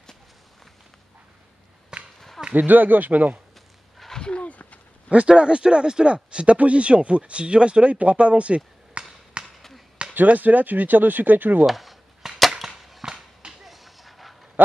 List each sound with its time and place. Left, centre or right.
2.1 s a sound: centre
2.5 s speech: right
4.2 s wild animals: left
5.3 s speech: right
10.1 s speech: right
11.6 s cap gun: centre
13.0 s run: centre
13.7 s a sound: centre